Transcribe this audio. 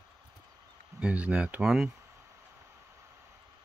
Is that one.